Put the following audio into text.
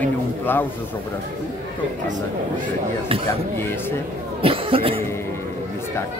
Quindi un plauso soprattutto alla tifoseria scapiese che mi sta